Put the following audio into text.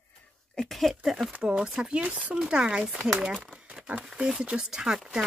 A kit that I've bought. I've used some dies here. These are just tag